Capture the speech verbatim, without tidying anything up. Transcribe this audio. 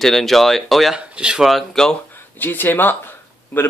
Did enjoy. Oh yeah, just before I go, the G T A map.